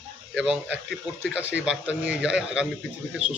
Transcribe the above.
এবং একটি পত্রিকা সেই বার্তা নিয়ে যায় আগামী পৃথিবীকে সুস্থ।